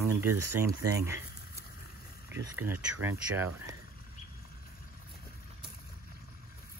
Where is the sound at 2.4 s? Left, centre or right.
Centre.